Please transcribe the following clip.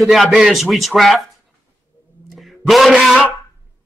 To the abyss, witchcraft. Go now.